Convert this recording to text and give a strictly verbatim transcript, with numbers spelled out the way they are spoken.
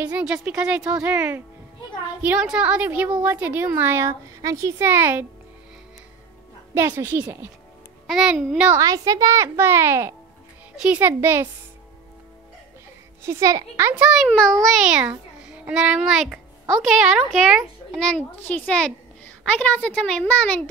Reason, just because I told her, you don't tell other people what to do, Maya. And she said, that's what she said. And then, no, I said that, but she said this. She said, I'm telling Malaya. And then I'm like, okay, I don't care. And then she said, I can also tell my mom and